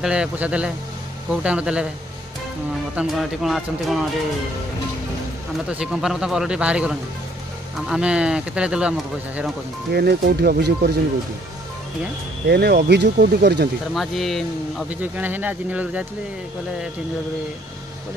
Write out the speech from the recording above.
କେତେବେଳେ ପଇସା ଦେଲେ, କେଉଁ ଟାଇମ୍ରେ ଦେଲେ? ବର୍ତ୍ତମାନ କ'ଣ ଏଠି କ'ଣ ଅଛନ୍ତି କ'ଣ ଏଠି? ଆମେ ତ ସେ କମ୍ପାନୀ ବର୍ତ୍ତମାନ ଅଲରେଡ଼ି ବାହାରି ଗଲୁଣି। ଆମେ କେତେବେଳେ ଦେଲୁ ଆମକୁ ପଇସା, ସେରକମ କହୁଛନ୍ତି। ଏ ନେଇ କେଉଁଠି ଅଭିଯୋଗ କରିଛନ୍ତି? କେଉଁଠି? ଆଜ୍ଞା? ଏ ନେଇ ଅଭିଯୋଗ କେଉଁଠି କରିଛନ୍ତି? ସାର୍, ମୁଁ ଆଜି ଅଭିଯୋଗ କିଣା ହେଇନି। ଆଜି ନୀଳଗିରି ଯାଇଥିଲି, କହିଲେ ଏଠି ନୀଳଗିରି। କହିଲେ।